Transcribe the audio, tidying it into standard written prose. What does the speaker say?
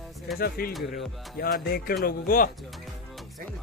कैसा फील कर रहे हो यहाँ देख कर लोगों को?